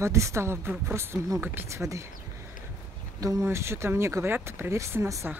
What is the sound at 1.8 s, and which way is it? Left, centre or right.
Speech, right.